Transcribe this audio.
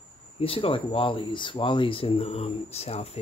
Used to go like Wally's. Wally's in the South.